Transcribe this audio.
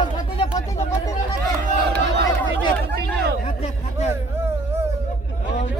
Continue, continue, continue. Not yet, not yet.